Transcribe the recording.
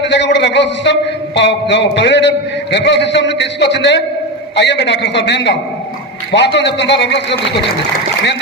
నిజంగా కూడా referral system, private referral system తీసుకొచ్చిందే IMA doctor sir, మేము కాదు. వాస్తవం చెప్తాను sir, referral system తీసుకొచ్చింది మేము.